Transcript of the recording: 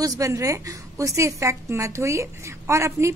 बन रहे हैं उससे इफेक्ट मत होइए और अपनी।